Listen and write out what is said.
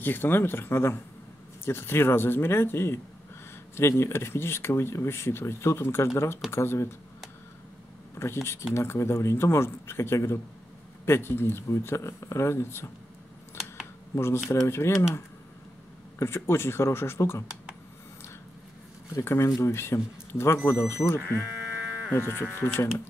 Таких тонометрах надо где-то 3 раза измерять и среднее арифметическое высчитывать. Тут он каждый раз показывает практически одинаковое давление. То может, как я говорил, 5 единиц будет разница. Можно настраивать время. Короче, очень хорошая штука. Рекомендую всем. 2 года служит мне. Это что-то случайно.